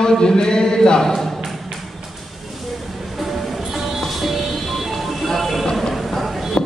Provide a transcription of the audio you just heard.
Jhulelal.